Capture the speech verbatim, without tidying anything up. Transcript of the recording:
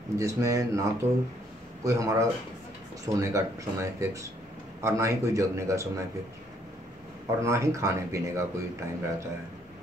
जिसमें ना तो कोई हमारा सोने का समय फिक्स और ना ही कोई जगने का समय फिक्स और ना ही खाने पीने का कोई टाइम रहता है।